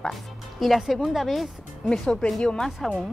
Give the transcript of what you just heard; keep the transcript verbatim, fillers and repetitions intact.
Paz. Y la segunda vez me sorprendió más aún.